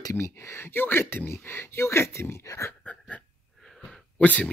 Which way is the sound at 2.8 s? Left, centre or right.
Left.